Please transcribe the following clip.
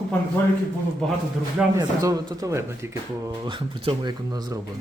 Купа недоліків було, багато Ні, дороблялося. то видно тільки по цьому, як воно зроблено.